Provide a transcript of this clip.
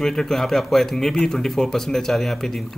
तो यहाँ पे आपको I think maybe 24% HRA यहाँ पे।